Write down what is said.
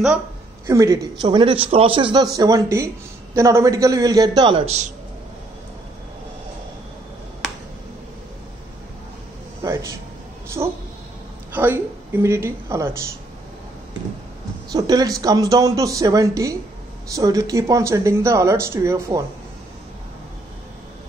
The humidity. So when it crosses the 70, then automatically we will get the alerts. Right. So high humidity alerts. So till it comes down to 70, so it will keep on sending the alerts to your phone.